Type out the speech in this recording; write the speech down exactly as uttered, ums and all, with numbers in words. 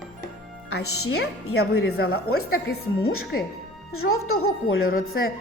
А ще я вирізала ось такі смужки жовтого кольору. Це